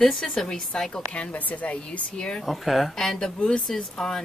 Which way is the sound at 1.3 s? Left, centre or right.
Left.